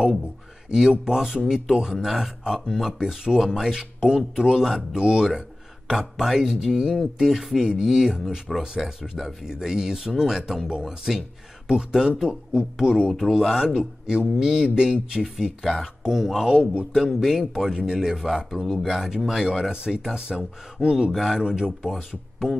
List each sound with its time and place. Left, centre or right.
0.7 s speech: centre
11.1 s speech: centre
13.7 s speech: centre
15.6 s speech: centre; by 21.1 s right
21.1 s speech: centre
21.4 s speech: centre